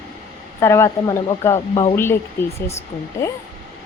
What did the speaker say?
తర్వాత మనం ఒక బౌల్లోకి తీసేసుకుంటే.